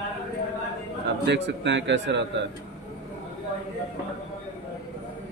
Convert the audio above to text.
आप देख सकते हैं कैसे रहता है।